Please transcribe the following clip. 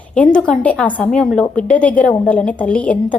ఎందుకంటే ఆ సమయంలో బిడ్డ దగ్గర ఉండాలని తల్లి ఎంత